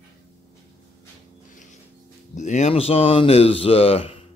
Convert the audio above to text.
The Amazon is